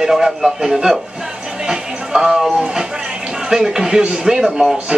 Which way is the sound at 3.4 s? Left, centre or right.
Centre.